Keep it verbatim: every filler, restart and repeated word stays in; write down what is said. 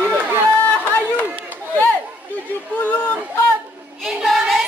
Dirgahayu ke tujuh puluh empat Indonesia.